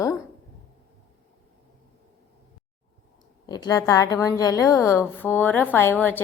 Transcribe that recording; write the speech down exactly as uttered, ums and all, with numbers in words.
ఇట్లా తాటి ముంజలు ఫోర్ ఫైవ్ వచ్చే.